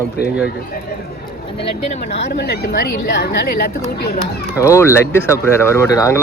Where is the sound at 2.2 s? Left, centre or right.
Left.